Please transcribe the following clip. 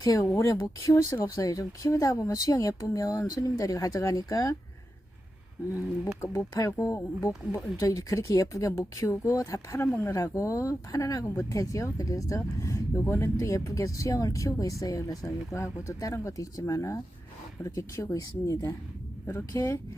오래 못 키울 수가 없어요. 좀 키우다 보면 수영 예쁘면 손님들이 가져가니까 못 팔고, 그렇게 예쁘게 못 키우고 다 팔아먹느라고 팔으라고 못하죠. 그래서 요거는 또 예쁘게 수영을 키우고 있어요. 그래서 요거하고 또 다른 것도 있지만은 이렇게 키우고 있습니다. 이렇게.